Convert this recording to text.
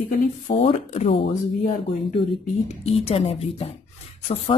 Basically 4 rows we are going to repeat each and every time. So first